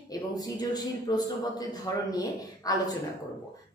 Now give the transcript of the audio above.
এবং সৃজনশীল প্রশ্নপত্রের ধরন নিয়ে আলোচনা করব।